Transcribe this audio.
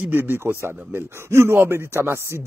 Bebe konsa nan men l. You know how many times I see.